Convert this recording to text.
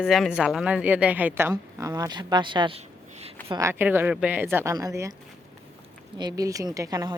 যে আমি জানালা দিয়ে দেখাইতাম আমার বাসার আখের ঘরের জানালা দিয়ে। এই বিল্ডিংটা এখানে।